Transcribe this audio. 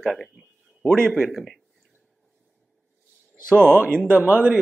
இருக்காது, ஓடியே போயிருக்குமே. ஸோ இந்த மாதிரி.